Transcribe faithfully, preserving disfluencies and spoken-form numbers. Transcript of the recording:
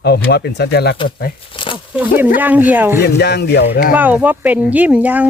เอาหัวเป็นสัญลักษณ์รถไป ยิ้มอย่างเดียว เยี่ยมย่างเดียวนะ เว้าว่าเป็นยิ้มอย่าง